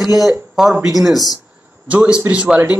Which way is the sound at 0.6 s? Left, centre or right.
Centre.